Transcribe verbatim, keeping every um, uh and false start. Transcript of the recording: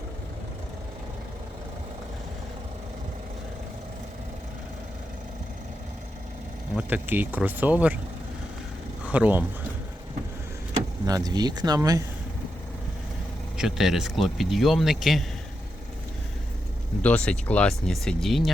Отакий кросовер. Хром над вікнами. Чотири склопідйомники. Досить класні сидіння.